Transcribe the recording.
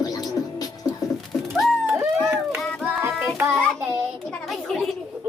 Happy birthday.